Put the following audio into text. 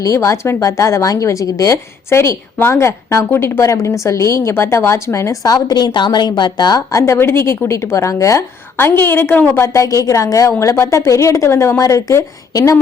Watchman பார்த்தா அதை வாங்கி வச்சுக்கிட்டு, சரி வாங்க நான் கூட்டிட்டு போறேன் அப்படின்னு சொல்லி இங்க பார்த்தா வாட்ச்மேனு சாவித்திரியும் தாமரையும் பார்த்தா அந்த விடுதிக்கு கூட்டிட்டு போறாங்க. அங்கே இருக்கிறவங்க பார்த்தா கேக்குறாங்க, உங்களை பார்த்தா பெரிய இடத்து வந்த மாதிரி இருக்கு, என்ன?